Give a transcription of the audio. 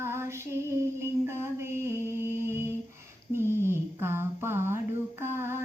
ಕಾಶಿಲಿಂಗವೇ, ನೀ ಕಾಪಾಡು.